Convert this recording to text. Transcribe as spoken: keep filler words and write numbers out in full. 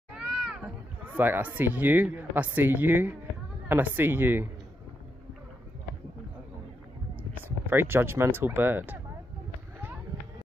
It's like, I see you, I see you, and I see you. It's a very judgmental bird.